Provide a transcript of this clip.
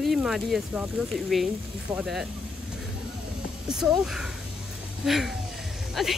Really muddy as well because it rained before that. So I think.